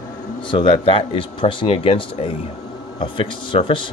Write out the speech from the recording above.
so that that is pressing against a fixed surface.